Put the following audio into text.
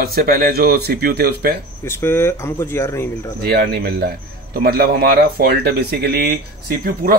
सबसे पहले जो सीपीयू थे उस पे इस पे हमको जीआर नहीं मिल रहा था। जीआर नहीं मिल रहा है, तो मतलब हमारा फॉल्ट है बेसिकली सीपीयू पूरा।